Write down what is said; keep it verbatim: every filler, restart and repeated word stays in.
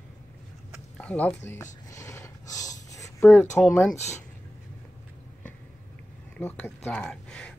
I love these. Spirit Torments. Look at that.